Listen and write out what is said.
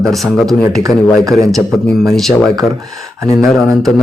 मतदारसंघातून या ठिकाणी वायकर यांच्या पत्नी मनीषा वायकर आणि नर अनंत.